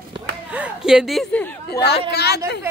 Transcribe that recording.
¿Quién dice? La Cate.